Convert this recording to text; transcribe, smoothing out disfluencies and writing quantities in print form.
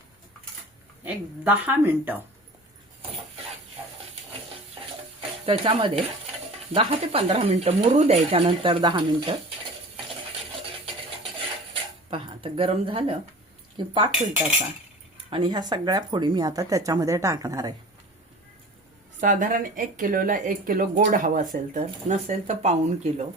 एक 10 मिनटं त्याच्यामध्ये 10 ते 15 मिनटं मुरू द्यायच्यानंतर 10 मिनटं. पहा, आता गरम झालं की पाक होईल त्याचा. आणि ह्या सगळ्या फोडी मी आता त्याच्यामध्ये टाकणार आहे. साधारण 1 किलोला 1 किलो गोड हवं असेल तर, नसेल तर पाऊण किलो.